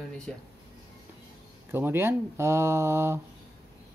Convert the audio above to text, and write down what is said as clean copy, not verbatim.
Indonesia. Kemudian.